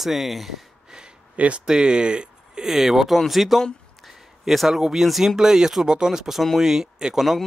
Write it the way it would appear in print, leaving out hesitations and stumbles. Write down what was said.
Este botoncito es algo bien simple y estos botones pues son muy